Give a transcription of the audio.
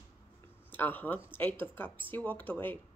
Aha, Eight of Cups, you walked away.